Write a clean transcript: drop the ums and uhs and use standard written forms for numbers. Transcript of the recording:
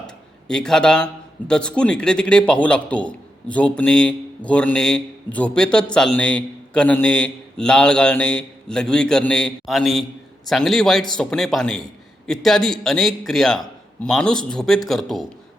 एखादा दचकून इकडे तिकडे पाहू लागतो. झोपणे, घोरणे, झोपेतच चालणे, कणणे, लाळ गाळणे, लघवी करणे आणि चांगली वाईट स्वप्ने पाहणे इत्यादी अनेक क्रिया माणूस झोपेत करतो.